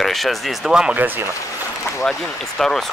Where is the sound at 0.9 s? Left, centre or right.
Right.